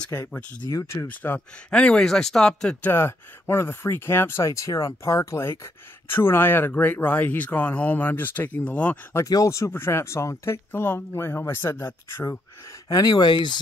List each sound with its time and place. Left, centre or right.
0.3 s speech: centre
0.7 s speech: left
1.0 s speech: left
1.7 s speech: centre
2.8 s speech: left
9.1 s speech: left
9.7 s speech: left
12.8 s speech: left